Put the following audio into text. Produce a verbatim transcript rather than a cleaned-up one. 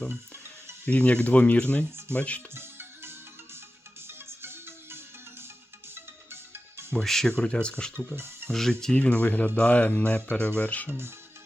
Він як двомірний, бачите? Бо ще крутяцька штука. В житті він виглядає неперевершено.